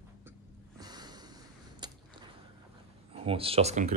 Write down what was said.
Вот сейчас конкретно.